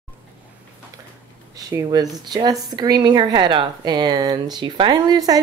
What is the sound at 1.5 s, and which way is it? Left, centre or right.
Speech, centre.